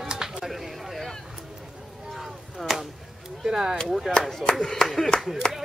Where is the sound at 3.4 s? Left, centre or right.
Right.